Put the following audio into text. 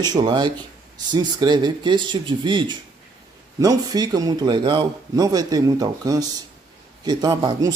Deixa o like, se inscreve aí, porque esse tipo de vídeo não fica muito legal, não vai ter muito alcance, porque tá uma bagunça.